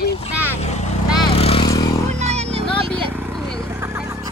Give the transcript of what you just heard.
Bad. Bad. No, be.